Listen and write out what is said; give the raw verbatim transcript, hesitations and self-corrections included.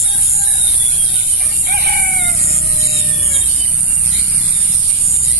(no speech)